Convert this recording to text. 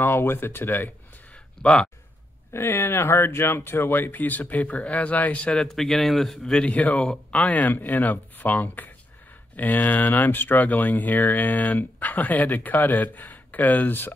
All with it today. And a hard jump to a white piece of paper. As I said at the beginning of the video, I am in a funk and I'm struggling here, and I had to cut it because